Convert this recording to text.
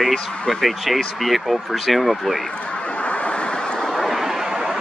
With a chase vehicle presumably.